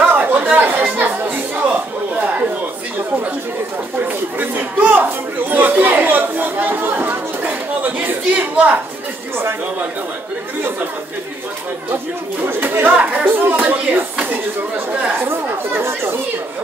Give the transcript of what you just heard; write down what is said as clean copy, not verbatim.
Давай, вот так. Еще. Вот так. Не жди, Влад, что ты ждешь? Давай, давай. Прикрылся, подходи, подходи. Да, хорошо, молодец.